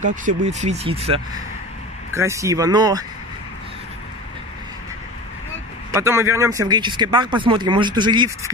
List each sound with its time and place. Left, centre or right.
0.0 s speech: right
5.9 s speech: centre